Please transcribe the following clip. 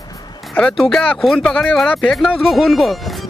अबे तू क्या खून पकड़ के खड़ा, फेंकना उसको खून को।